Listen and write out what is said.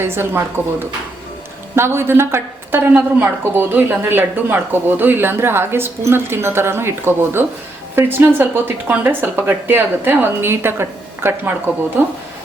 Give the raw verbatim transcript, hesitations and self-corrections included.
ಸೈಜಲ್ಲಿ ಮಾಡ್ಕೋಬೋದು. ನಾವು ಇದನ್ನು ಕಟ್ ಥರನಾದರೂ ಮಾಡ್ಕೋಬೋದು, ಇಲ್ಲಾಂದರೆ ಲಡ್ಡು ಮಾಡ್ಕೋಬೋದು, ಇಲ್ಲಾಂದರೆ ಹಾಗೆ ಸ್ಪೂನಲ್ಲಿ ತಿನ್ನೋ ಥರನೂ ಇಟ್ಕೋಬೋದು. ಫ್ರಿಜ್ನಲ್ಲಿ ಸ್ವಲ್ಪ ಹೊತ್ತು ಇಟ್ಕೊಂಡ್ರೆ ಸ್ವಲ್ಪ ಗಟ್ಟಿ ಆಗುತ್ತೆ, ಅವಾಗ ನೀಟಾಗಿ ಕಟ್ ಕಟ್ ಮಾಡ್ಕೋಬೋದು.